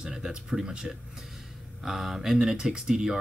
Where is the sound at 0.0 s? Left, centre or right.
Centre.